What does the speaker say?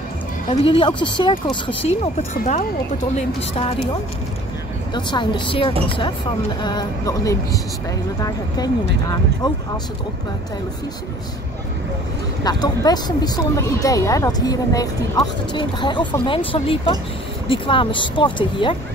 Hebben jullie ook de cirkels gezien op het gebouw, op het Olympisch Stadion? Dat zijn de cirkels, hè, van de Olympische Spelen. Daar herken je het aan, ook als het op televisie is. Nou, toch best een bijzonder idee, hè, dat hier in 1928 heel veel mensen liepen. Die kwamen sporten hier.